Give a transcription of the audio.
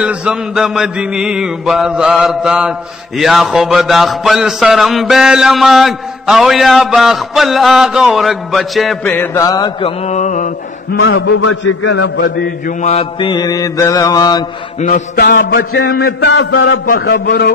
زم د مدینی بازار تا، یا خو به دا خپل سرم بیلما او یا با خپل آغا ورک بچے پیدا کم۔ محبوب چې کله په دې جمعه تیرې دلما، نو ستا بچے مې تا سره په خبرو۔